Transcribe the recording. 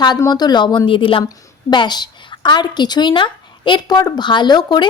স্বাদ মতো লবণ দিয়ে দিলাম, ব্যাস আর কিছুই না। এরপর ভালো করে